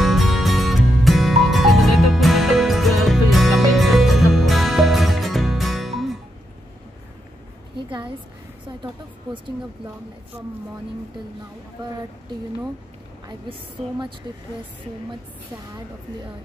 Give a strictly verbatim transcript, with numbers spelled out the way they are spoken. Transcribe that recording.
Hey guys, so I thought of posting a vlog like from morning till now, but you know, I was so much depressed, so much sad of uh,